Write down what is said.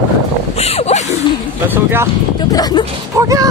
बस हो गया। चुप रहो। हो गया।